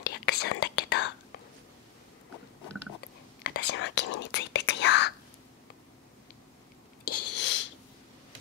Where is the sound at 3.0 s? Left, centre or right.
Left.